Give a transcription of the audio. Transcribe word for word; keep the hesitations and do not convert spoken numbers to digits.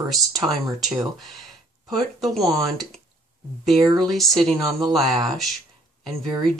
First time or two. Put the wand barely sitting on the lash and very